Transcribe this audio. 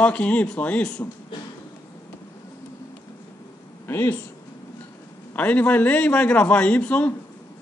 Em Y, é isso? É isso? Aí ele vai ler e vai gravar Y.